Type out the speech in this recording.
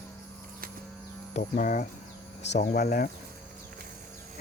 ตกมา2 วันแล้ว